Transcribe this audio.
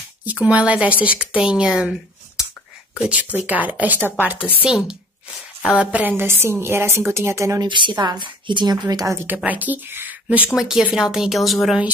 E como ela é destas que tem, que eu te explicar, esta parte assim, ela prende assim, era assim que eu tinha até na universidade e tinha aproveitado a dica para aqui, mas como aqui afinal tem aqueles varões,